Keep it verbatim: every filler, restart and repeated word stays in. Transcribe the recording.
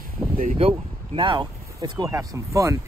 There you go. Now, let's go have some fun.